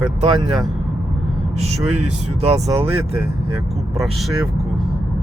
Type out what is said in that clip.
Питання, що її сюди залити, яку прошивку.